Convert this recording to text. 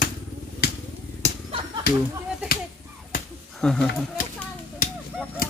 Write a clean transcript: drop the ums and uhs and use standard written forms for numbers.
Tuh.